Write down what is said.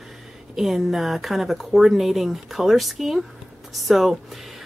in kind of a coordinating color scheme. So.